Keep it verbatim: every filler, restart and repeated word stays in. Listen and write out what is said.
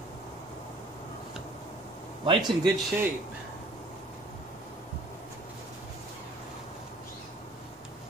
Light's in good shape.